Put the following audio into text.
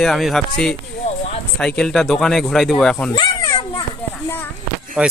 আমি ভাবছি সাইকেলটা দোকানে ঘোরাই দেবো এখন। ওই।